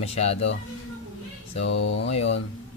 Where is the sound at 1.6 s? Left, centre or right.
Left.